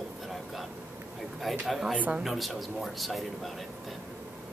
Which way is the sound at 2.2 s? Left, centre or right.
Centre.